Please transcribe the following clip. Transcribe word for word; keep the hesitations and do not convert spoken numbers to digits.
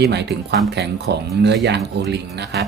ที่หมายถึงความแข็งของเนื้อยาง O-ring นะครับ